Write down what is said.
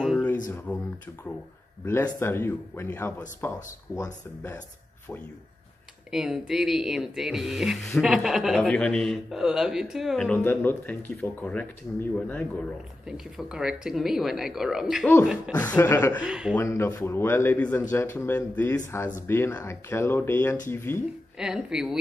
Always room to grow. Blessed are you when you have a spouse who wants the best for you. Indeedy, indeedy. Love you, honey. I love you too. And on that note, thank you for correcting me when I go wrong. Thank you for correcting me when I go wrong. Ooh. Wonderful. Well, ladies and gentlemen, this has been Akello Day and TV. And we